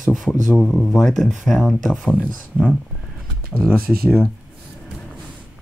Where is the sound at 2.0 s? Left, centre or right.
Centre.